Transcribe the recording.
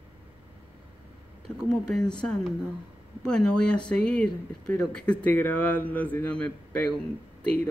Está como pensando. Bueno, voy a seguir. Espero que esté grabando, si no me pego un tiro.